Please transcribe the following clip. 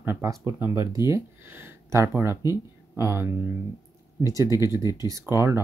আপনার passport number দিয়ে তারপর আপনি নিচের দিকে যদি একটু স্ক্রল।